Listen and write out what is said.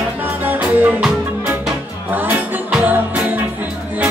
Another day. Pass the clock and